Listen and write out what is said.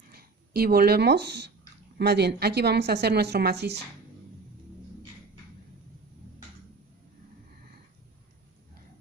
Y volvemos, más bien, aquí vamos a hacer nuestro macizo.